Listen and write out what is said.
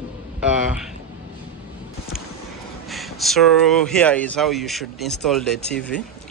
So here is how you should install the TV.